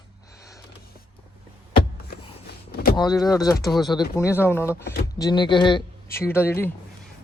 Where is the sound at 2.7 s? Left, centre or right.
Left.